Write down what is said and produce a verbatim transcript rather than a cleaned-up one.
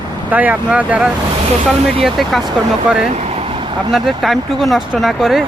তাই আপনারা যারা সোশ্যাল মিডিয়াতে কাজকর্ম করেন, আপনাদের টাইমটুকু নষ্ট না করে।